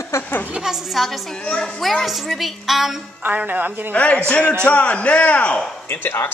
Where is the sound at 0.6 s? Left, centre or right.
Centre.